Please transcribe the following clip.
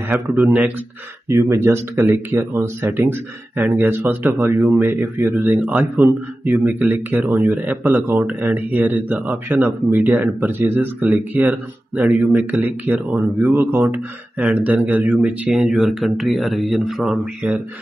Have to do next, you may just click here on settings, and guys, first of all, you may, if you're using iPhone, you may click here on your Apple account, and here is the option of media and purchases. Click here and you may click here on view account, and then guys, you may change your country or region from here.